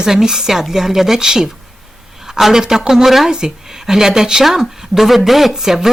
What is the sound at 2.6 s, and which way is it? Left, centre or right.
A woman's voice, centre.